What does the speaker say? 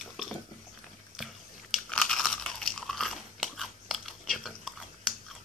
Chicken.